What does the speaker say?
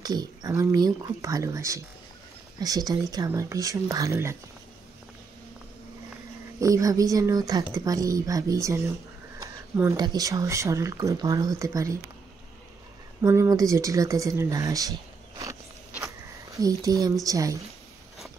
আমার মেয়েও খুব ভালোবাসে, আর সেটা দেখে আমার ভীষণ ভালো লাগে। এইভাবেই যেন থাকতে পারে, এইভাবেই যেন মনটাকে সহজ সরল করে বড় হতে পারে, মনের মধ্যে জটিলতা যেন না আসে, এইটাই আমি চাই।